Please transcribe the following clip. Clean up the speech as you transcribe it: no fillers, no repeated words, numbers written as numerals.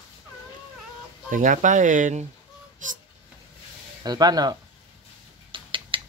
Lagi ngapain? Elvano.